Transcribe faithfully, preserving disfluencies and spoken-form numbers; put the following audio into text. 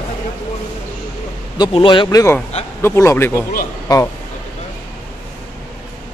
Dua puluh ya beli ko? Dua puluh beli ko. Oh.